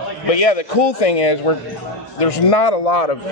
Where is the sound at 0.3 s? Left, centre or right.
Left.